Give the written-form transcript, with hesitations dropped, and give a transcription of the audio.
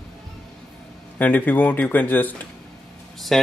And if you want, you can just send.